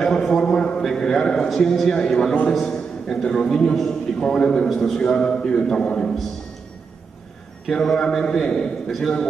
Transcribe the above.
Mejor forma de crear conciencia y valores entre los niños y jóvenes de nuestra ciudad y de Tamaulipas. Quiero nuevamente decirle al